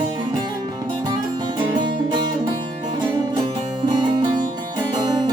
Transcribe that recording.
(no speech)